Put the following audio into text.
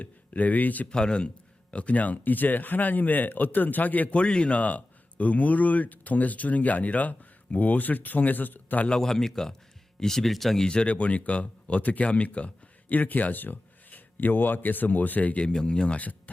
레위 지파는 그냥 이제 하나님의 어떤 자기의 권리나 의무를 통해서 주는 게 아니라 무엇을 통해서 달라고 합니까? 21장 2절에 보니까 어떻게 합니까? 이렇게 하죠. 여호와께서 모세에게 명령하셨다.